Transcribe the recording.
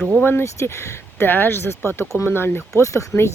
Заборгованості теж за сплату комунальних послуг не.